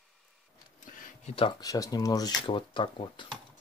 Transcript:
Итак, сейчас немножечко вот так вот.